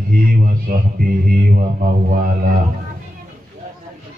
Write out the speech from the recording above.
Wa sahbihi wa mawalah.